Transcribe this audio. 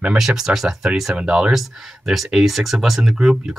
Membership starts at $37. There's 86 of us in the group. You